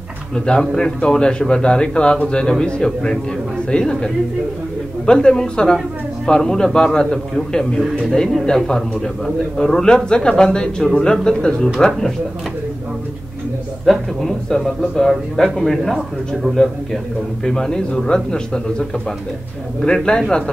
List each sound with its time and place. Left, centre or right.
0.6 s a man's voice: centre
13.9 s a man's voice: centre
16.5 s a man's voice: right
17.5 s a man's voice: centre